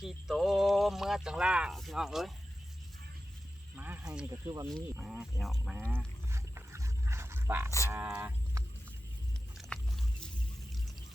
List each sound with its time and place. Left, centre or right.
0.0 s speech: centre
3.8 s speech: centre
4.9 s speech: centre
6.3 s wild animals: centre
7.9 s a sound: centre
9.6 s biting: centre